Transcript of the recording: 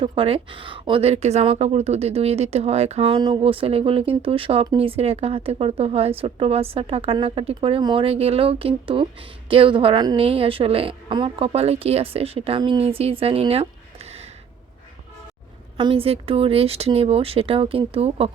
করে। ওদেরকে জামা কাপড় ধুয়ে দিতে হয়, খাওয়ানো, গোসল, এগুলো কিন্তু সব নিজের একা হাতে করতে হয়। ছোট্ট বাচ্চাটা কান্নাকাটি করে মরে গেলেও কিন্তু কেউ ধরার নেই। আসলে আমার কপালে কি আছে সেটা আমি নিজেই জানি না। আমি যে একটু রেস্ট নেব সেটাও কিন্তু।